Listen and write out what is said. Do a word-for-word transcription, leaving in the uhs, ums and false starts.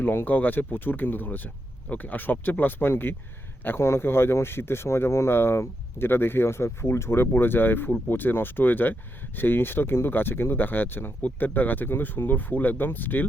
লঙ্কাও গাছে প্রচুর কিন্তু ধরেছে। ওকে, আর সবচেয়ে প্লাস পয়েন্ট কি, এখন অনেকে হয় যেমন শীতের সময় যেমন যেটা দেখি অনেক সময় ফুল ঝরে পড়ে যায়, ফুল পচে নষ্ট হয়ে যায়, সেই জিনিসটাও কিন্তু গাছে কিন্তু দেখা যাচ্ছে না। প্রত্যেকটা গাছে কিন্তু সুন্দর ফুল একদম স্টিল।